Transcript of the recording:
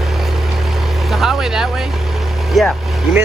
Is the highway that way? Yeah, you missed.